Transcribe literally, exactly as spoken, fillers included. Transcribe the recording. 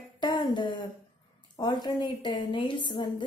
கரெக்டாக அந்த alternate nails வந்து.